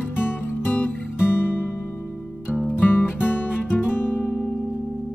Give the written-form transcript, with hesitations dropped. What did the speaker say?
(no speech)